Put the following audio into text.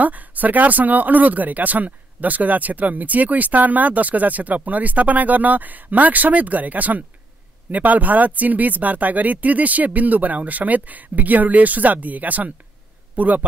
सरकारसँग अनुरोध गरेका छन्। 10 गजा क्षेत्र मिचिएको स्थानमा 10 गजा क्षेत्र पुनर्स्थापना गर्न माग समेत गरेका छन्। नेपाल भारत चीनबीच वार्ता गरी त्रिदेशीय बिन्दु बनाउन समेत विज्ञहरूले सुझाव दिएका छन्। पूर्व।